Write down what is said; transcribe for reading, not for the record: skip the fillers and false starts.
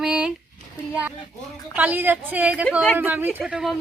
মেয়ে প্রিয়া পালিয়ে যাচ্ছে। দেখো আমার মামি, ছোট।